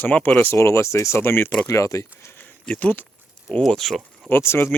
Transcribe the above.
Сама пересорилась, цей садоміт проклятий. І тут от що. От це.